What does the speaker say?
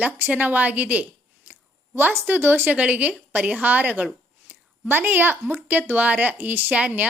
ಲಕ್ಷಣವಾಗಿದೆ. ವಾಸ್ತುದೋಷಗಳಿಗೆ ಪರಿಹಾರಗಳು. ಮನೆಯ ಮುಖ್ಯ ದ್ವಾರ ಈಶಾನ್ಯ.